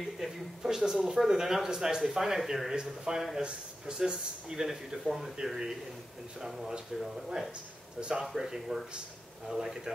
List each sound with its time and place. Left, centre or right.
0.6 s speech: centre
8.0 s speech: centre